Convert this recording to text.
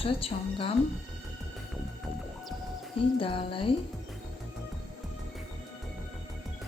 Przeciągam i dalej.